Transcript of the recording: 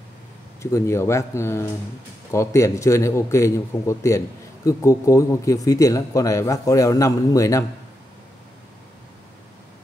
Chứ còn nhiều bác có tiền thì chơi này ok, nhưng mà không có tiền cứ cố cố con kia phí tiền lắm. Con này bác có đeo 5 đến 10 năm.